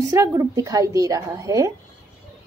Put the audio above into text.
दूसरा ग्रुप दिखाई दे रहा है।